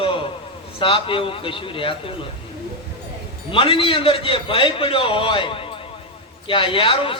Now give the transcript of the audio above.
સાપ એવું કશું રહેતું નથી. મનની અંદર જે ભય પડ્યો હોય કે આ યારું.